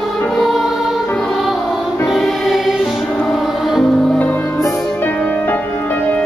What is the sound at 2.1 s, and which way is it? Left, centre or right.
Music, centre.